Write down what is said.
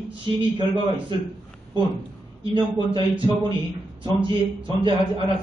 심의 결과가 있을 뿐 임용권자의 처분이 존재하지 않았.